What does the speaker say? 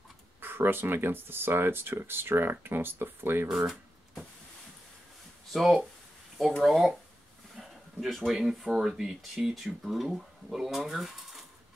Press them against the sides to extract most of the flavor. So overall, I'm just waiting for the tea to brew a little longer.